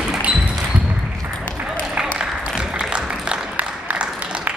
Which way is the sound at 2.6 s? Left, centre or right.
Centre.